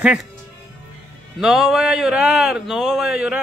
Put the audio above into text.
No vaya a llorar, no vaya a llorar.